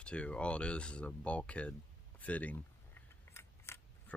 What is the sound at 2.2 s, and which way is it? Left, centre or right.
Camera, centre.